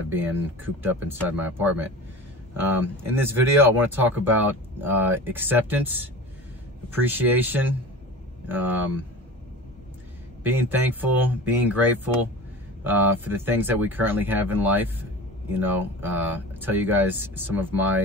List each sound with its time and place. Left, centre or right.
0.8 s speech: centre
10.4 s speech: centre